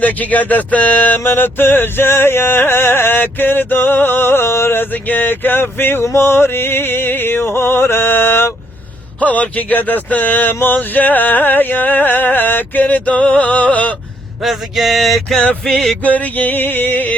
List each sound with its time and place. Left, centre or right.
0.0 s a sound: left
9.2 s music: left
14.4 s male singing: centre
15.6 s music: centre
16.0 s music: left